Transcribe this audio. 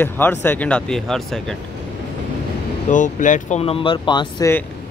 हर second आती है, हर second. तो प्लेटफॉर्म नंबर 5 से।